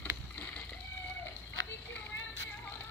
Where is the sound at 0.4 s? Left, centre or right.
Left.